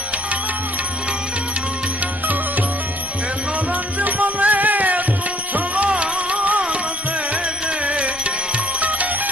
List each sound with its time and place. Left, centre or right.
2.2 s music: right
3.7 s music: right
7.9 s music: right